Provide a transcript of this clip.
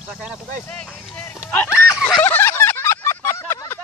Sakay na ko guys.